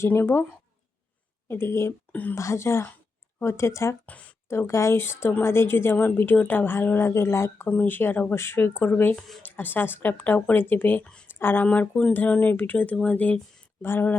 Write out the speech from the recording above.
নেব। এদিকে ভাজা হতে থাক। তো গাইস, তোমাদের যদি আমার ভিডিওটা ভালো লাগে, like, comment, share অবশ্যই করবে আর সাবস্ক্রাইবটাও করে দেবে। আর আমার কোন ধরনের ভিডিও তোমাদের ভালো লাগে।